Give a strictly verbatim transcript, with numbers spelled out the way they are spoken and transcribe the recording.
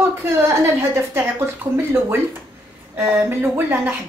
Donc أنا الهدف تاعي قلت لكم من الأول، آه، من الأول أنا.